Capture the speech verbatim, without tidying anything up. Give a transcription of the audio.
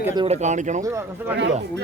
ഇവിടെ കാണിക്കണം.